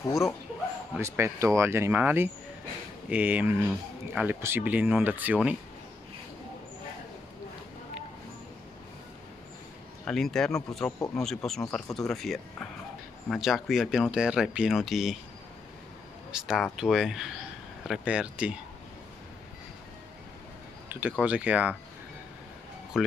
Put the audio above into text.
Sicuro rispetto agli animali e alle possibili inondazioni. All'interno purtroppo non si possono fare fotografie, ma già qui al piano terra è pieno di statue, reperti, tutte cose che ha.